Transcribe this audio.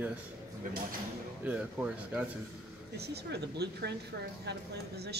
Yes. You've been watching him at all? Yeah, of course. Got to. Is he sort of the blueprint for how to play the position?